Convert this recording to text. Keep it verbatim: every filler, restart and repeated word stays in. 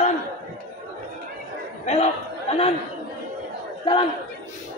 Belok kanan. Jalan.